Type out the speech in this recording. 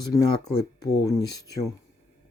Зм'якли повністю.